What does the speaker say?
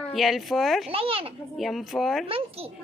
L for? Lion. M for? Monkey.